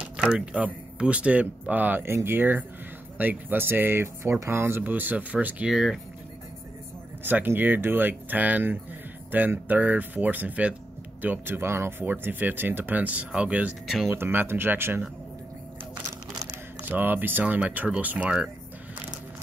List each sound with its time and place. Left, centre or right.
0.3 s speech: centre
5.7 s speech: centre
7.2 s speech: right
14.1 s speech: right
16.9 s speech: right